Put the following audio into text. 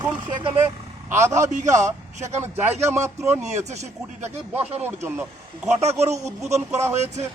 এখন সেখানে আধা বিঘা সেখানে জায়গা মাত্র নিয়েছে সেই খুঁটিটাকে বসানোর জন্য। ঘটা করে উদ্বোধন করা হয়েছে।